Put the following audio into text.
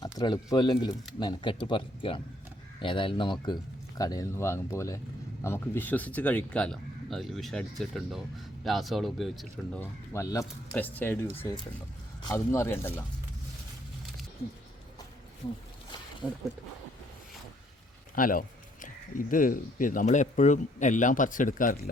അത്ര എളുപ്പമല്ലെങ്കിലും മെനക്കെട്ട് പറിക്കുകയാണ്. ഏതായാലും നമുക്ക് കടയിൽ നിന്ന് വാങ്ങും പോലെ നമുക്ക് വിശ്വസിച്ച് കഴിക്കാമല്ലോ. അതിൽ വിഷം അടിച്ചിട്ടുണ്ടോ, രാസവളം ഉപയോഗിച്ചിട്ടുണ്ടോ, വല്ല പെസ്റ്റിസൈഡ് യൂസ് ചെയ്തിട്ടുണ്ടോ, അതൊന്നും അറിയണ്ടല്ലോ. ഹലോ, ഇത് നമ്മളെപ്പോഴും എല്ലാം പറിച്ചെടുക്കാറില്ല.